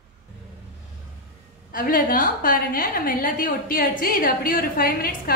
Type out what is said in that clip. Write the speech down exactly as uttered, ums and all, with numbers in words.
அவ்வளோதான். பாருங்க, நம்ம எல்லாத்தையும் ஒட்டியாச்சு. இது அப்படியே ஒரு ஃபைவ் மினிட்ஸ்.